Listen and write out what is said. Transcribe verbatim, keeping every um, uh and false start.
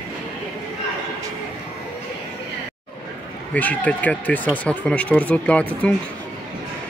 És itt egy kétszázhatvanas torzót láthatunk.